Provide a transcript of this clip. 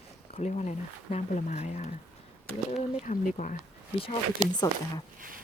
เขาเรียกว่าอะไรนะน้ำผลไม้อะ เออไม่ทำดีกว่าบีชอบไปกินสดนะคะ